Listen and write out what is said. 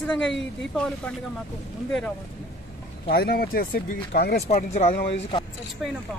ఖచ్చితంగా ఈ దీపావళి పండుగ మాకు ముందే రాబోతుంది. రాజీనామా చేస్తే కాంగ్రెస్ పార్టీ నుంచి రాజీనామా చేసి చచ్చిపోయిన పాము.